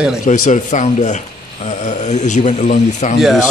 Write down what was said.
So you sort of found as you went along, you found